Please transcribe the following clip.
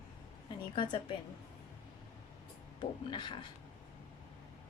อันนี้ก็จะเป็น ปุ่มนะคะ